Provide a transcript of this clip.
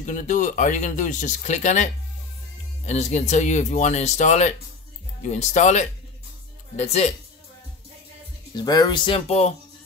All you're gonna do is just click on it, and it's gonna tell you if you want to install it. You install it. That's it. It's very simple.